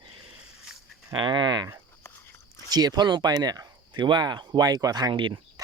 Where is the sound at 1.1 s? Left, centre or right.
Right.